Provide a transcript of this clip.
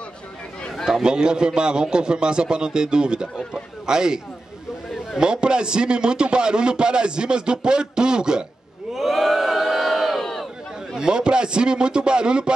Vamos confirmar só pra não ter dúvida. Opa. Aí. Mão pra cima e muito barulho para as rimas do Portuga. Mão pra cima e muito barulho para